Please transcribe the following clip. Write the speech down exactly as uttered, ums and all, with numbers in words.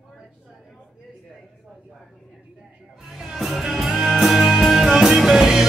(no speech)